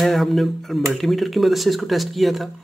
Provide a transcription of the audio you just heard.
है, हमने मल्टीमीटर की मदद से इसको टेस्ट किया था।